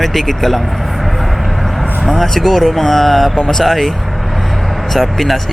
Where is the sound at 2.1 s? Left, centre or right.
Centre.